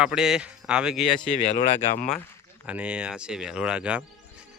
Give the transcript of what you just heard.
આપણે આવી ગયા છીએ વેલોડા ગામમાં અને આ છે વેલોડા ગામ.